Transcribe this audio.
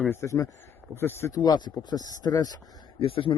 Jesteśmy poprzez sytuację, poprzez stres, jesteśmy.